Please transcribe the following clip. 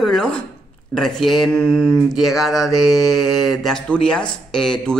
Recién llegada de Asturias, tuve